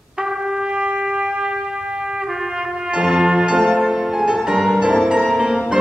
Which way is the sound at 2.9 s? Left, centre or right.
Right.